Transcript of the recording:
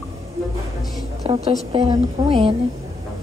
Então eu tô esperando com ele.